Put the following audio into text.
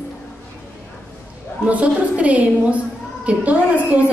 Nosotros creemos que todas las cosas